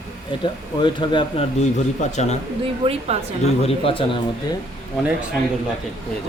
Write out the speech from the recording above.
এটা ওয়েট হবে আপনার 2 ভরি 5 আনা। 2 ভরি 5 আনা। 2 ভরি 5 আনার মধ্যে অনেক সুন্দর লকেট পেয়ে যাবেন।